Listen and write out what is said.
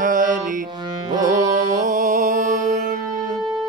Hari Bol.